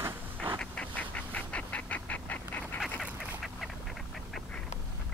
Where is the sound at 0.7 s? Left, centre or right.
Left.